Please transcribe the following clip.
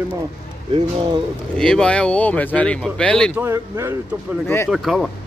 Ima, evo, ovo me zanima, pelin. To je, ne to pelin, to je kava.